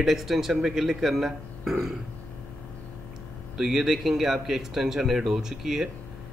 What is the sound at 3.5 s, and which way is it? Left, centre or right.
A man's voice, centre.